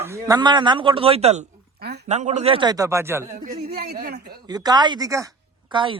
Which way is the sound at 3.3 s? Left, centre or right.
Right.